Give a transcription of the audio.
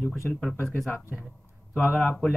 Education purpose के हिसाब से है। तो अगर आपको।